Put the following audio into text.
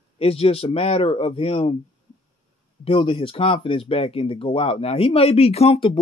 It's just a matter of him building his confidence back in to go out. Now, he may be comfortable.